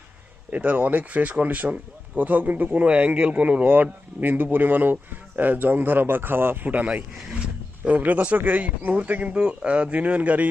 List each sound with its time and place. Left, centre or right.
0.5 s speech: right
4.2 s speech: right
6.7 s speech: right
7.1 s speech: centre
7.9 s speech: right